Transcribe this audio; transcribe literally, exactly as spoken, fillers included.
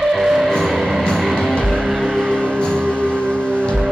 (no speech)